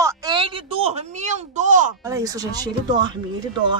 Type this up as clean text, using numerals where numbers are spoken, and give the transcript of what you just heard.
Ele dormindo! Olha isso, gente, ele dorme, ele dorme.